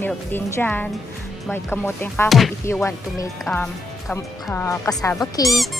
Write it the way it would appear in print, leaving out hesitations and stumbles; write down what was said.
Milk din dyan. May kamoteng kahoy if you want to make cassava cake.